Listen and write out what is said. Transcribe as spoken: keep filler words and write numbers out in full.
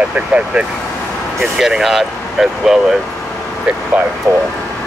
six five six is getting hot as well as six five four.